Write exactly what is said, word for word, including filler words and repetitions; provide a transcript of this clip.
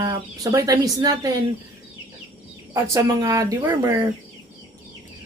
Sa vitamins natin at sa mga dewormer.